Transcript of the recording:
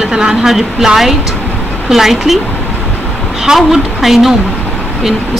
Anha replied politely, "How would I know?" In